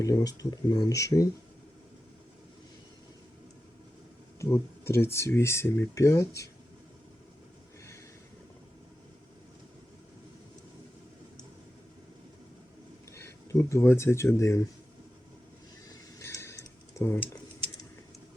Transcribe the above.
Ось тут менший. Тут 38,5. Тут 21. Так.